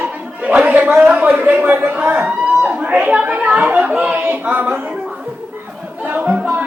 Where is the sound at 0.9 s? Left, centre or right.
Centre.